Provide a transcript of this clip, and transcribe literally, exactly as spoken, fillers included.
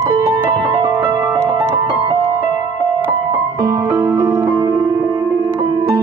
(no speech)